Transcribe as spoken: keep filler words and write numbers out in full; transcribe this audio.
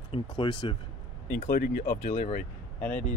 Inclusive. Including of delivery. And it is.